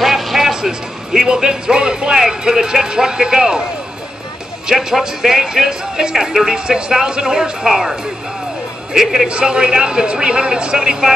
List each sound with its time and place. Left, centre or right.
0.0 s speech: centre
4.6 s speech: centre
9.3 s speech: centre